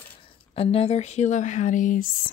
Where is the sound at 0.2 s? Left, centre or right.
Left.